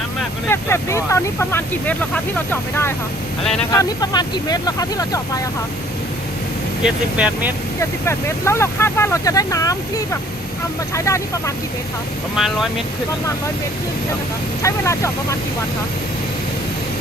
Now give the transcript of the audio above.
น้ำมากก็เลย แบบนี้ตอนนี้ประมาณกี่เมตรแล้วคะที่เราเจาะไปได้คะ อะไรนะครับ ตอนนี้ประมาณกี่เมตรแล้วคะที่เราเจาะไปอะคะ 78 เมตร 78 เมตร แล้วเราคาดว่าเราจะได้น้ำที่แบบเอามาใช้ได้นี่ประมาณกี่เมตรคะ ประมาณ100 เมตรขึ้น ประมาณ100 เมตรขึ้นใช่ไหมคะใช้เวลาเจาะประมาณกี่วันคะ